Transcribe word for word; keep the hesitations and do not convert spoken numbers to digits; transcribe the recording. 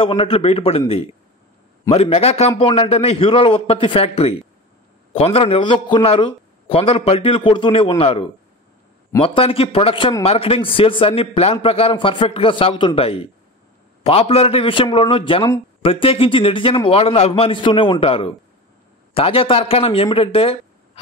ఉన్నట్లు బయటపడింది. మరి మెగా కాంపౌండ్ అంటేనే హీరోల ఉత్పత్తి ఫ్యాక్టరీ. కొందరు నిలదొక్కున్నారు, కొందరు పల్టీలు కొడుతూనే ఉన్నారు. మొత్తానికి production, marketing, sales అన్ని ప్లాన్ ప్రకారం పర్ఫెక్ట్గా సాగుతుంటాయి. పాపులారిటీ విషయంలోనూ జనం, ప్రత్యేకించి నెటిజనం వాళ్ళను అభిమానిస్తూనే ఉంటారు. తాజా తార్కాణం ఏమిటంటే,